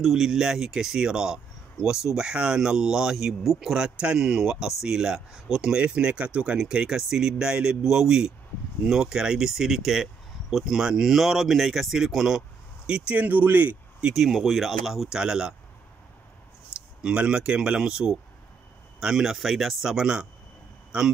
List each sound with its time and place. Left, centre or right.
0.0 s speech: centre
13.1 s speech: right
14.1 s speech: centre
17.0 s speech: centre